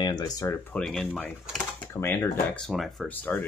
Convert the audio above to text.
Lands I started putting in my commander decks when I first started.